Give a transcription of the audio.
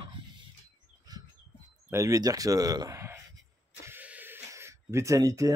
Ben, je vais dire que vide sanitaire.